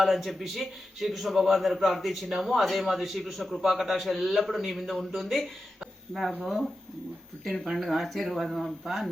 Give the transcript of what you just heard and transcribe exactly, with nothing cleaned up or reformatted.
అని చెప్పేసి శ్రీకృష్ణ భగవాన్ దగ్గర ప్రార్థించినాము. అదే మాదిరి శ్రీకృష్ణ కృపా కటాక్ష ఎల్లప్పుడూ నీ మీద ఉంటుంది. బాబు, పుట్టిన పండుగ ఆశీర్వాదం అప్ప.